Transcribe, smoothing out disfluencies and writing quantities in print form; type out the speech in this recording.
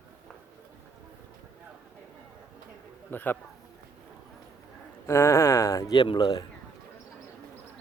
นะครับ เยี่ยมเลย